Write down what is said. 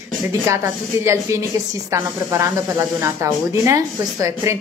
Dedicata a tutti gli alpini che si stanno preparando per la Dunata a Udine. Questo è